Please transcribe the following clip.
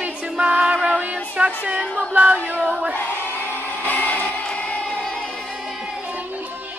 Tomorrow, instruction will blow you away.